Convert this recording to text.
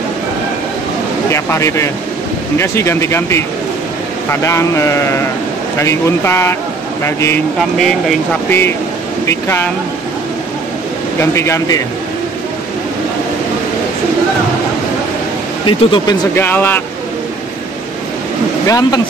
Tiap hari itu ya. Enggak sih, ganti-ganti. Kadang daging unta, daging kambing, daging sapi, ikan, ganti-ganti. Ditutupin segala. Ganteng.